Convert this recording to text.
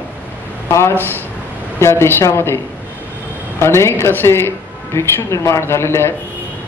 आज या देशामध्ये अनेक असे भिक्षू निर्माण झालेले आहेत.